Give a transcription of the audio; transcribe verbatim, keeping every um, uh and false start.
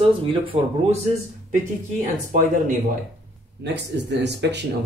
We look for bruises, petechiae, and spider nevi. Next is the inspection of